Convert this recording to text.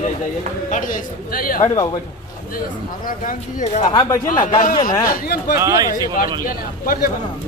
बैठ बाबू बैठो। हाँ बैठिए ना, गार्जियन है।